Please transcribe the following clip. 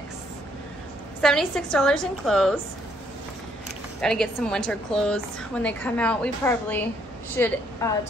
$76 in clothes. Gotta get some winter clothes when they come out. We probably should.